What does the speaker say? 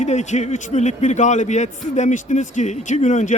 2'de 2, 3-1'lik bir galibiyet. Siz demiştiniz ki 2 gün önce.